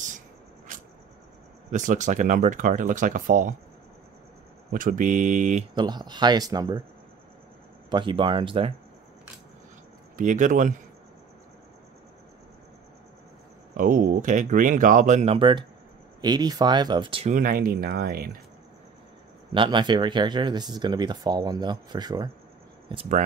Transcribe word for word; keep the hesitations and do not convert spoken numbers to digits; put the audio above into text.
This looks like a numbered card. It looks like a fall, which would be the highest number. Bucky Barnes there. Be a good one. Oh, okay. Green Goblin numbered eighty-five of two ninety-nine. Not my favorite character. This is gonna be the fall one, though, for sure. It's brown.